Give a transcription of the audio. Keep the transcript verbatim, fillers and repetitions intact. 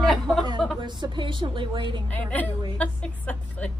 And was so patiently waiting for a few weeks. Exactly.